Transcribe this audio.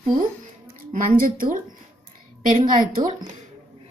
உப்பு, மஞ்சத்தூள், பெருங்காயத்தூள்.